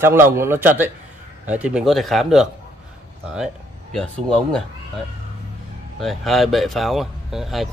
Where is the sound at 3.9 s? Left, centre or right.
Centre.